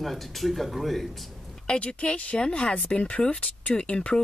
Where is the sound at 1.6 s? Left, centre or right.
Left.